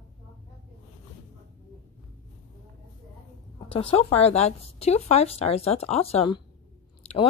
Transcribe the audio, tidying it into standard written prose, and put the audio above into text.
So far, that's 2 5 stars. That's awesome.